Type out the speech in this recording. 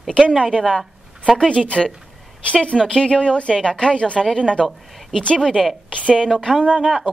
県内では昨日、施設の休業要請が解除されるなど、一部で規制の緩和が。